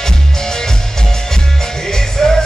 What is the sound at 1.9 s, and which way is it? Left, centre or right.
Music, centre.